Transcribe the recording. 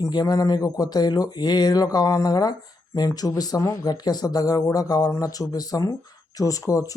ఇంకేమైనా మీకు కొత్త ఇల్లు ఏ ఏరియాలో కావాలన్నా కూడా మేము చూపిస్తాము. ఘట్కేసర్ దగ్గర కూడా కావాలన్నా చూపిస్తాము, చూసుకోవచ్చు.